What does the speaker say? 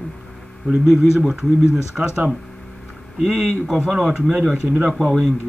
Will be visible to business customer. Hii kwa mfano watumiaji wakiendelea kuwa wengi.